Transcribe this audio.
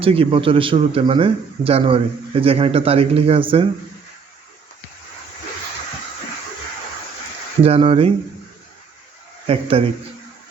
হচ্ছে কি বছরের শুরুতে, মানে জানুয়ারি। এই যে এখানে একটা তারিখ লেখা আছে, জানুয়ারি 1 তারিখ।